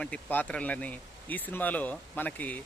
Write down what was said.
వంటి పాత్రలని ఈ సినిమాలో మనకి.